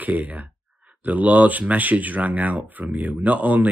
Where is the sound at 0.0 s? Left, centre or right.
Right.